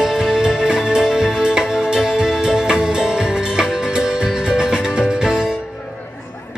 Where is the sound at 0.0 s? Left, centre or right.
Centre.